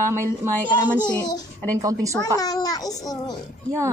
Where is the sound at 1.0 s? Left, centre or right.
Centre.